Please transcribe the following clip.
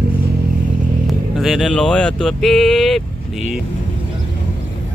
Nzengc lorz tua bipv.